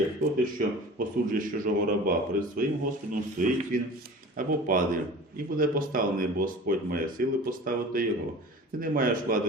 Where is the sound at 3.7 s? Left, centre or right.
Right.